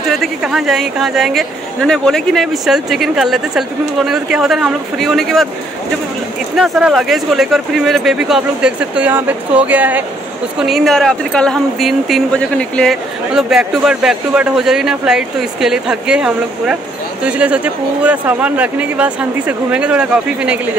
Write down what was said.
सोच रहे थे कि कहाँ जाएंगे कहाँ जाएंगे, इन्होंने बोले कि नहीं अभी self check in कर लेते। Self check in करने के बाद क्या होता है ना, हम लोग फ्री होने के बाद जब इतना सारा लगेज को लेकर, फिर मेरे बेबी को आप लोग देख सकते हो यहाँ पे सो गया है, उसको नींद आ रहा है। फिर कल हम दिन 3 बजे को निकले हैं, मतलब back to back to back हो जा रही ना फ्लाइट, तो इसके लिए थक गए हैं हम लोग पूरा। तो इसलिए सोचे पूरा सामान रखने के बाद शांति से घूमेंगे, थोड़ा कॉफ़ी पीने के लिए।